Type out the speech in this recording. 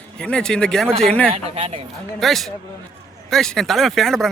என்னாச்சு இந்த கேங் வச்சு என்ன? கைஸ் கைஸ், என் தலைவன் ஃபேன்.